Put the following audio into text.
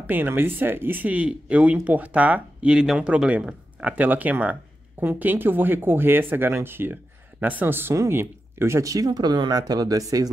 Pena, mas e se eu importar e ele der um problema, a tela queimar? Com quem que eu vou recorrer a essa garantia? Na Samsung, eu já tive um problema na tela do S6.